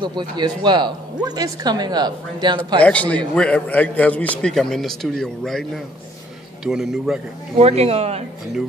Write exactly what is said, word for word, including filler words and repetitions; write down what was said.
Up with you as well. What is coming up down the pipe? Actually, we're as we speak, I'm in the studio right now, doing a new record. Doing a new, Working on a new.